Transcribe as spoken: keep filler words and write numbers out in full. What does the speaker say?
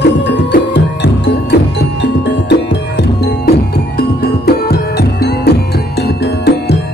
(no speech)